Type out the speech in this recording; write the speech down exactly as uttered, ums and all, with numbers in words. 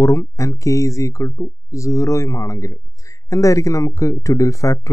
ഫോറും and k is equal to സീറോയും ആണെങ്കിൽ എന്തായിരിക്കും നമുക്ക് ട്വിഡിൽ ഫാക്ടർ?